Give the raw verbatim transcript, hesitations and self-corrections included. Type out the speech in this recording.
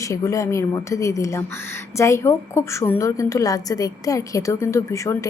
সেগুলো আমি এর মধ্যে দিয়ে দিলাম। যাই হোক, খুব সুন্দর কিন্তু লাগছে দেখতে, আর খেতেও কিন্তু ভীষণ।